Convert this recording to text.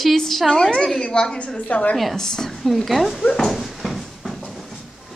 Cheese cellar? Walk into the cellar. Yes. Here you go.